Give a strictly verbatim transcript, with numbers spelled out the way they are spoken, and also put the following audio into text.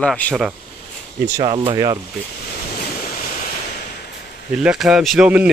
عشرة ان شاء الله يا ربي. الا قام شدو مني.